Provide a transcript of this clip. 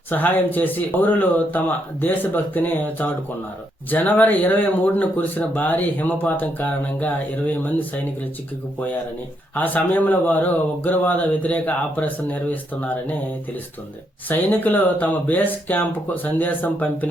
సహాయం చేసి పౌరులు తమ దేశభక్తిని చాటుకున్నారు. జనవరి 23న కురిసిన భారీ హిమపాతం కారణంగా 20 మంది సైనికులు చిక్కుకుపోయారని, ఆ సమయంలో వారు ఉగ్రవాద వ్యతిరేక ఆపరేషన్ నిర్వహిస్తున్నారని తెలుస్తుంది. సైనికులు తమ బేస్ క్యాంపుకు సందేశం పంపిన.